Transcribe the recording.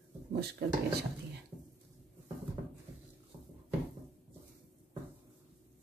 मुश्किल पेश आ रही है।